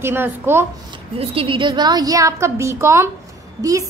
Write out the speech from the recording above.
कि मैं उसकी वीडियोस बनाऊँ। ये आपका BCom